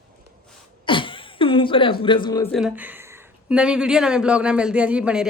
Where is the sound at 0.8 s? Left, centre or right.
Centre.